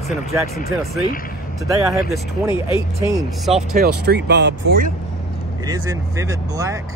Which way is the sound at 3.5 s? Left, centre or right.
Centre.